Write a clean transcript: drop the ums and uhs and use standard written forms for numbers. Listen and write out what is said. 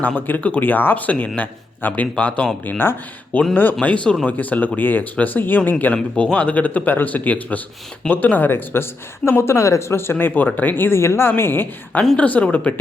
நமக்கு இருக்கக்கூடிய ஆப்ஷன் என்ன அப்படின்னு பார்த்தோம் அப்படின்னா, ஒன்று மைசூர் நோக்கி செல்லக்கூடிய எக்ஸ்பிரஸ் ஈவினிங் கிளம்பி போகும். அதுக்கடுத்து pearl city express, Muthunagar express, இந்த முத்துநகர் எக்ஸ்பிரஸ் சென்னை போகிற ட்ரெயின், இது எல்லாமே அன்ரிசர்வ்டு பெட்டி.